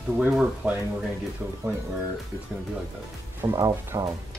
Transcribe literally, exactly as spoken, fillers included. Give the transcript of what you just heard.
The way we're playing, we're gonna get to a point where it's gonna be like that. From Alf Town.